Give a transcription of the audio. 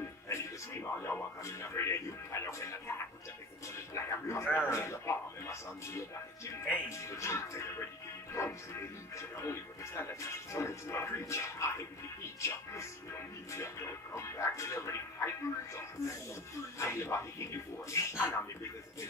And you can scream all y'all want, come in afraid of you. And you can attack with your face and turn it black and blue. Your palm and my son to your black and Jew. Hey. But you, you're ready to be close to the heat. So the only way to stand a chance is turn into a creature. I can be the feature. Pussy, you don't leave here. Don't come back and you're ready to fight. I about to kill you for it. And I'm the biggest.